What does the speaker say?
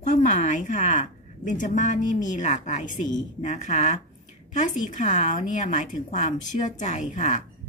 ความหมายค่ะ เบญจมาศนี่มีหลากหลายสีนะคะ ถ้าสีขาวเนี่ยหมายถึงความเชื่อใจค่ะ